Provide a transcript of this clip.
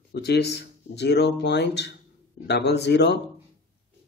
which is 0.00.